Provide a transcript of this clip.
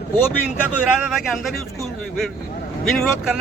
वो भी इनका तो इरादा था कि अंदर ही उसको बिन विरोध करने।